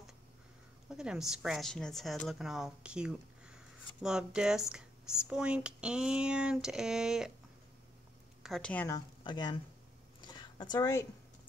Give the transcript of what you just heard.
Look at him scratching his head, looking all cute. Love Disc, Spoink, and a Kartana again. That's all right.